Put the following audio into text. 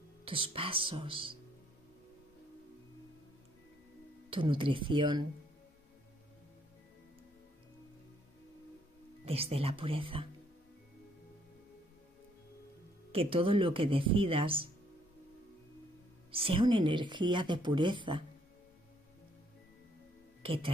Tus pasos, tu nutrición desde la pureza. Que todo lo que decidas sea una energía de pureza que